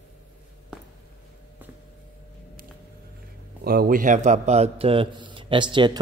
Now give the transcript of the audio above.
We have about SJ20.